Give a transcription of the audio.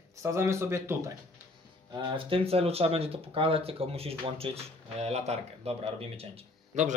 Wsadzamy sobie tutaj. W tym celu trzeba będzie to pokazać, tylko musisz włączyć latarkę. Dobra, robimy cięcie. Dobrze.